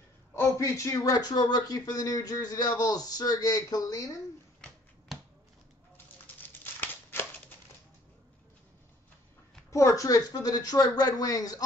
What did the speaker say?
O-Pee-Chee Retro Rookie for the New Jersey Devils, Sergei Kalinin. Portraits for the Detroit Red Wings,